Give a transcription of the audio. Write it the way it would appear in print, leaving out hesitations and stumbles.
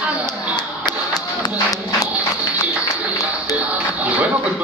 Y bueno, pues.